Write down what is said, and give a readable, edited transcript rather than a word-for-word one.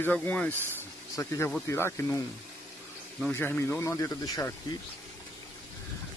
Fiz algumas, isso aqui já vou tirar, que não germinou, não adianta deixar aqui.